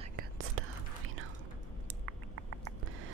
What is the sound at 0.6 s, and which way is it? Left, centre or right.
Whispering, right.